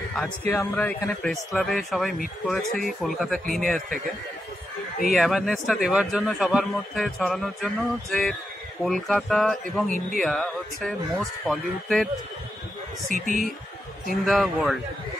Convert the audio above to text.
আজকে আমরা এখানে প্রেস ক্লাবে সবাই মিট করেছি কলকাতা ক্লিন এয়ার থেকে, এই অ্যাওয়ারনেসটা দেওয়ার জন্য, সবার মধ্যে ছড়ানোর জন্য যে কলকাতা এবং ইন্ডিয়া হচ্ছে most polluted city in the world.